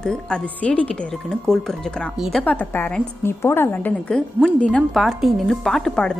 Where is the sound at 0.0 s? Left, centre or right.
Centre.